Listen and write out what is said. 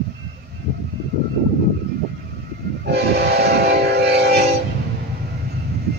(no speech)